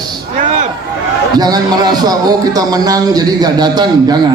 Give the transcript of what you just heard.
Jangan merasa oh kita menang jadi nggak datang, jangan.